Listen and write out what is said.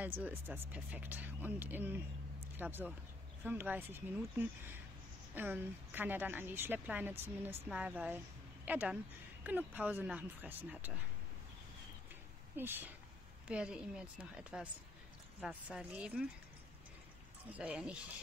Also ist das perfekt. Und in, ich glaube so 35 Minuten kann er dann an die Schleppleine zumindest mal, weil er dann genug Pause nach dem Fressen hatte. Ich werde ihm jetzt noch etwas Wasser geben. Er soll ja nicht